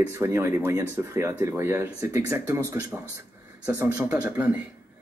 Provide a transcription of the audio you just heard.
Aide-soignant ait les moyens de s'offrir un tel voyage. C'est exactement ce que je pense. Ça sent le chantage à plein nez.